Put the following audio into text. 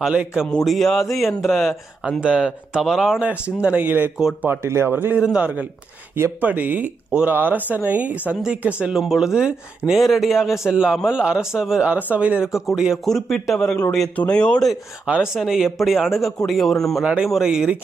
அழைக்க முடியாது என்ற அந்த தவறான சிந்தனையிலே, கோட்பாட்டிலே அவர்கள் இருந்தார்கள். எப்படி ஒரு அரசனை சந்திக்க செல்லும் பொழுது நேரடியாக செல்லாமல் அரசவையில் இருக்கக்கூடிய குறிப்பிட்டவர்களுடைய துணையோடு அரசனை எப்படி அணுகக்கூடிய ஒரு நடைமுறை.